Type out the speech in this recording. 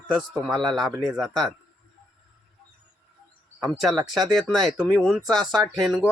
तुम्हाला लाभले जातात. आमच्या लक्षात येत नाही. तुम्ही उंच असा ठेंगो.